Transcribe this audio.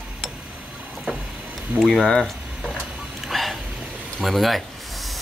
Bùi mà. Mời mọi người.